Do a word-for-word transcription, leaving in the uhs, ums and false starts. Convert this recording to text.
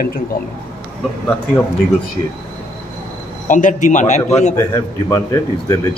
Central government. No, nothing of negotiate. On that demand, I'm telling about Whatever they have demanded is the.